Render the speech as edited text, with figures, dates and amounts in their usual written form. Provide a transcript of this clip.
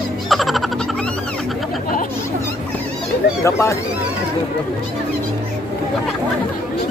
Dapat.